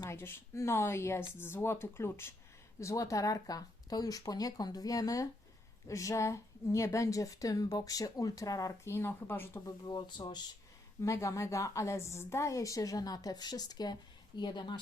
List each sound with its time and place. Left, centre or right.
0.1 s speech: left
2.8 s a woman's voice: left
8.8 s speech: left
9.8 s speech: left
11.0 s a woman's voice: left
14.3 s speech: left